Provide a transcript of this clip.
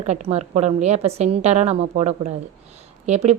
Cut mark போடணும் இல்லையா? இப்போ சென்டராக நம்ம போடக்கூடாது. எப்படி?